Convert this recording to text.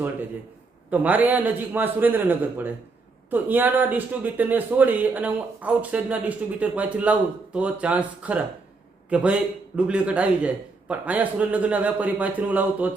Voltage છે. તો મારે અહીંયા નજીકમાં સુરેન્દ્રનગર પડે, તો અહીંયાના ડિસ્ટ્રીબ્યુટરને છોડી અને હું આઉટસાઇડના ડિસ્ટ્રીબ્યુટર પાસેથી લાવું તો ચાન્સ ખરા કે ભાઈ ડુપ્લિકેટ આવી જાય. પણ અહીંયા સુરેન્દ્રનગરના વેપારી પાસેથી હું લાવું તો.